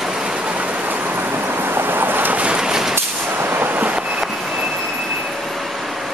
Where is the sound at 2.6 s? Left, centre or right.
Centre.